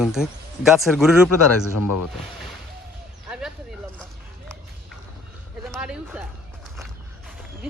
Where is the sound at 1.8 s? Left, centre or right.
Left.